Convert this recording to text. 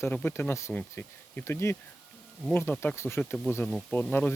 Це робити на сонці. І тоді можна так сушити бузину. На.